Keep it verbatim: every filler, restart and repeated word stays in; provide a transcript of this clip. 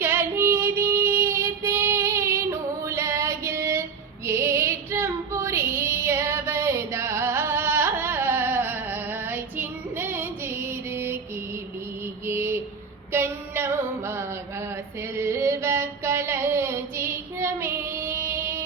கலிதீர்த்தேன் உலகில் ஏற்றம் புரியவதாய். சின்னஞ்சிறு கிளியே கண்ணம்மாக செல்வ களஞ்சியமே.